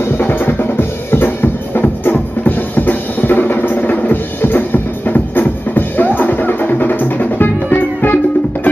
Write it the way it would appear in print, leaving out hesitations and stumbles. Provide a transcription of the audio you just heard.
(no speech)